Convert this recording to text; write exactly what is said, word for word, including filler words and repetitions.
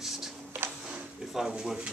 If I were working.